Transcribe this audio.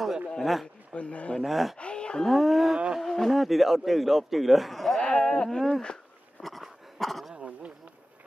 ណា ណា ណា ណា ទីអត់ជើង អត់ជើងលើ។